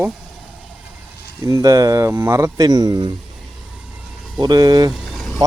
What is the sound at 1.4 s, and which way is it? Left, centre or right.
Speech, right.